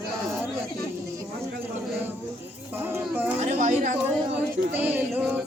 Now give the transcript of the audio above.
పార్వతీ పుత్రుడవు, పాపాలను పోగొట్టే.